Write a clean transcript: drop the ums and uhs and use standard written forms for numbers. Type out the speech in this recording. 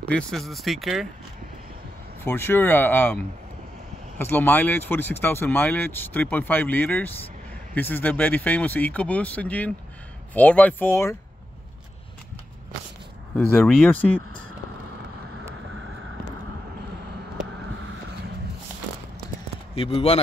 This is the sticker. For sure, has low mileage, 46,000 mileage, 3.5 liters. This is the very famous EcoBoost engine, 4x4. This is the rear seat. If we want to